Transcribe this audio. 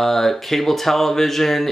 Cable television.